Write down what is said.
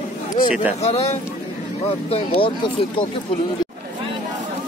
Seta. Qara, bittang bor, setka olib pulini.